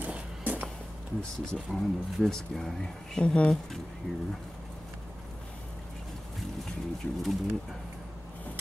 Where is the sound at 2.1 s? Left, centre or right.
Centre.